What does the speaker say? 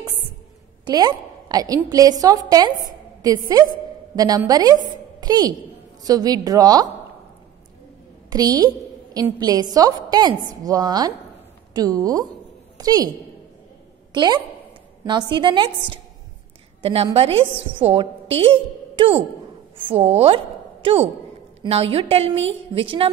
Clear? In place of tens, this is the number is 3. So we draw 3 in place of tens. 1, 2, 3. Clear? Now see the next. The number is 42. 4, 2. Now you tell me which number.